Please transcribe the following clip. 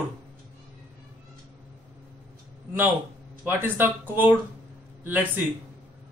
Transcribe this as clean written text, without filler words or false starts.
Now what is the code? Let's see.